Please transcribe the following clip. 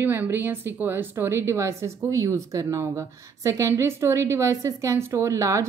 Memory या storage devices को use करना होगा। Secondary storage devices can store large